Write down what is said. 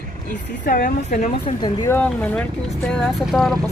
Y sí sabemos, tenemos entendido, don Manuel, que usted hace todo lo posible.